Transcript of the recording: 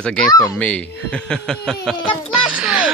It's a game for me. The flashlight.